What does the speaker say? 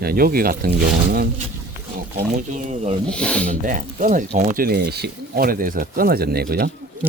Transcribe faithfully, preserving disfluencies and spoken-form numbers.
여기 같은 경우는 어, 고무줄을 묶었었는데 끊어지, 고무줄이 시- 오래돼서 끊어졌네, 그죠?